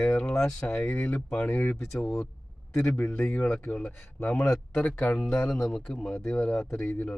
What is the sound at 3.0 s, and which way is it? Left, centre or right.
Speech, left.